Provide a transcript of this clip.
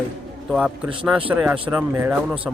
તો આપ કૃષ્ણાશ્રય આશ્રમ મેળાવનો.